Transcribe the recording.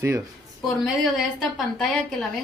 Por medio de esta pantalla que la ven.